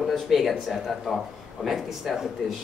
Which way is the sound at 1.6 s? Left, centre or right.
Centre.